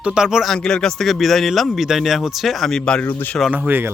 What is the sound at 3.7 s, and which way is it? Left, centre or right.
Speech, right.